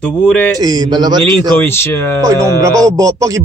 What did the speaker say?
Pure. Sì, bella partita. Milinkovic. Poi in ombra, pochi.